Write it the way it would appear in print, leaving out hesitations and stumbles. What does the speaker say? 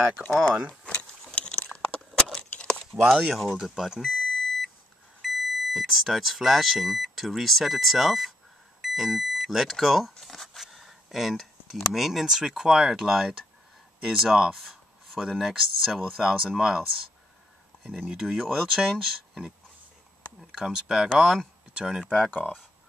Back on, while you hold the button, it starts flashing to reset itself, and let go, and the maintenance required light is off for the next several thousand miles. And then you do your oil change and it comes back on, you turn it back off.